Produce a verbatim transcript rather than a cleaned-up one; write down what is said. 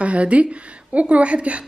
هذه، وكل واحد كيحط.